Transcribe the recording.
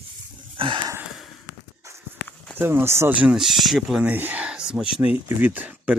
Це у нас саджанець щеплений, смачний від.